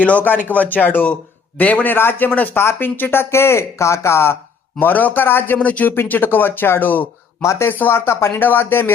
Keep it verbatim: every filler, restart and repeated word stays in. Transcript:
లోకానికి వచ్చాడు. దేవుని రాజ్యమును స్థాపించుటకే కాక మరొక రాజ్యమును చూపించుటకు వచ్చాడు. మత్తయి సువార్త పన్నెండవ అధ్యాయం.